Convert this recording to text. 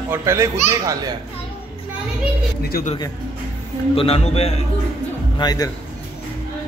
और पहले ही खुद ही खा लिया है। नीचे उतर के तो नानू पे, हाँ इधर।